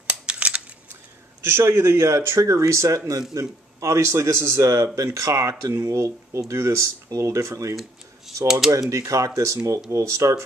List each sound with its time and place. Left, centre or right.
0.0 s scissors: right
1.4 s speech: right
8.5 s speech: centre
8.9 s speech: right